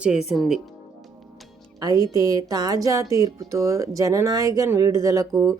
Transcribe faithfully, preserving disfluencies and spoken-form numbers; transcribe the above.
చేసింది. అయితే తాజా తీర్పుతో జననాయగన్ విడుదలకు.